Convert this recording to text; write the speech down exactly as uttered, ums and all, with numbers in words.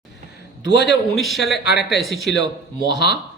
দু হাজার উনিশ সালে আর একটা এসেছিল মহা।